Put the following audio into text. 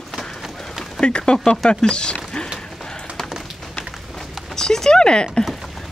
My gosh. She's doing it.